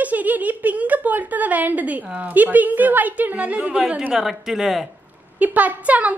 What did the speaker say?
ശരിയല്ല, ഈ പിങ്ക് പോലത്തതാ വേണ്ടത്. ഈ പിങ്ക് വൈറ്റ് ഉണ്ട്, നല്ല കറക്റ്റ് അല്ലേ? ഈ പച്ച.